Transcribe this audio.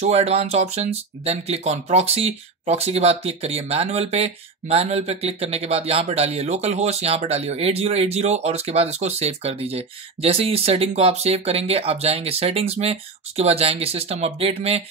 Show advance options, then click on proxy. Proxy के बाद click करिए मैनुअल पे। मैनुअल पे क्लिक करने के बाद यहाँ पे डालिए लोकल होस्ट, यहाँ पे डालिए 8080 और उसके बाद इसको सेव कर दीजिए। जैसे ही इस सेटिंग को आप सेव करेंगे, आप जाएंगे सेटिंग्स में, उसके बाद जाएंगे सिस्टम अपडेट में।